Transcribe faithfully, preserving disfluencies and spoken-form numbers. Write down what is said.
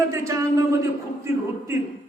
त्याच्या अंगामध्ये खुपतील, रुततील.